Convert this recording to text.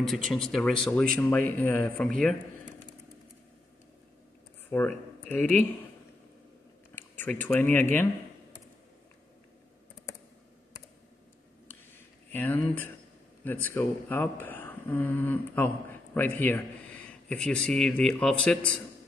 To change the resolution by from here, 480, 320 again, and let's go up. Oh, right here, if you see the offset,